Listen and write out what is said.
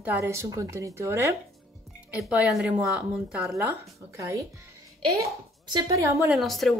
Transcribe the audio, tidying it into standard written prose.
Su un contenitore e poi andremo a montarla, ok? E separiamo le nostre